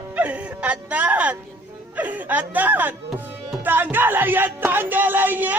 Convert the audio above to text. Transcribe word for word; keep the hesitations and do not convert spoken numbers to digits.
அத்தான், அத்தான், தங்களைய தங்களையே.